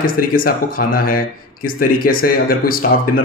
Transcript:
किस तरीके से आपको खाना है, किस तरीके से अगर कोई स्टाफ डिनर।